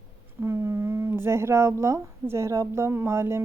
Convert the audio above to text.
Zehra abla. Zehra abla.